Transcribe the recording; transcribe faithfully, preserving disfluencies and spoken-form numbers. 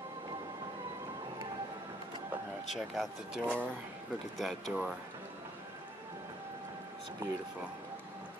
All right, check out the door. Look at that door. It's beautiful.